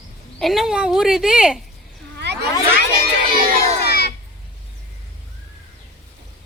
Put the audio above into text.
என்ன உன் ஊர் இது?